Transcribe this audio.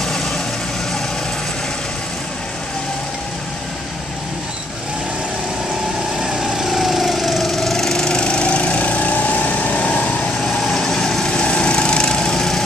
(no speech)